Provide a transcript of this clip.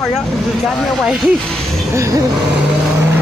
Y'all just got in your way.